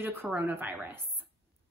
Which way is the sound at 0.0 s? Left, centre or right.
Right.